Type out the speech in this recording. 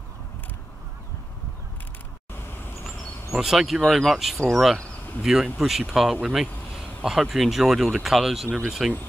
Well, thank you very much for viewing Bushypark with me. I hope you enjoyed all the colours and everything.